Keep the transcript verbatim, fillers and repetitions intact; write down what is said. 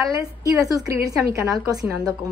Y de suscribirse a mi canal Cocinando con